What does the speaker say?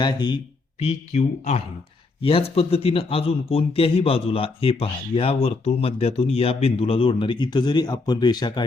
ही PQ आहे. याच पद्धतीनं अजून कोणत्याही बाजूला, हे पहा, या वर्तुळ मध्यातून या बिंदूला जोडणारी इथं जरी आपण रेषा काढली.